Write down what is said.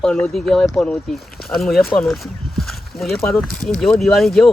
પનોતી કહેવાય, પનોતી. અને હું એ પનોતી, હું એ પાછો જેવો દિવાળી જેવો.